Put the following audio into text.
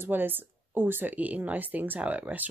As well as also eating nice things out at restaurants.